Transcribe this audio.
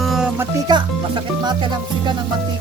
Mantika. Masakit matalamsikan ng mantika.